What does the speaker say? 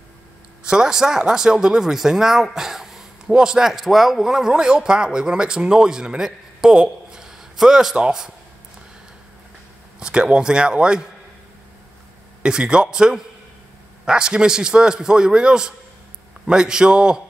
So that's that. That's the old delivery thing. Now, what's next? Well, we're going to run it up, aren't we? We're going to make some noise in a minute. But first off, let's get one thing out of the way. If you got to, ask your missus first before you ring us. Make sure.